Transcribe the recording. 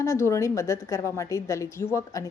ધોરણે મદદ કરવા માટે દલિત યુવક અને